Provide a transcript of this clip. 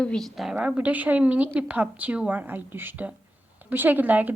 Fidgetler var. Burada şöyle minik bir pop var. Ay, düştü. Bu şekilde.